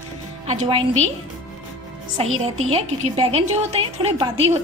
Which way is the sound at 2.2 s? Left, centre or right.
Centre.